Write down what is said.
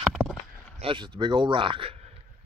That's just a big old rock.